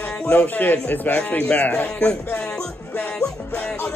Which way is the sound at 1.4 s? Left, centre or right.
Centre.